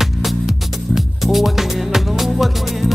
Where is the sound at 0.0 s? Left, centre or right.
Centre.